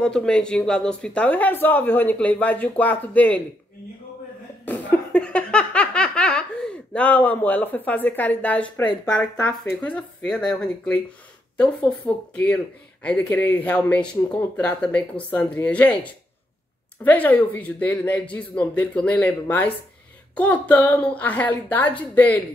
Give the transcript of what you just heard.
Encontra o mendigo lá no hospital e resolve, Roniclay, invadir o quarto dele. Não, amor, ela foi fazer caridade pra ele. Para que tá feio. Coisa feia, né, Roniclay? Tão fofoqueiro. Ainda querer realmente encontrar também com Sandrinha. Gente, veja aí o vídeo dele, né? Ele diz o nome dele, que eu nem lembro mais. Contando a realidade dele.